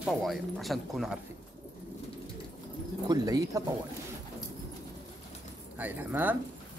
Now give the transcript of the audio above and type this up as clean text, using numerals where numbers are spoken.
طواير عشان تكونوا عارفين، كليتها طواير. هاي الحمام.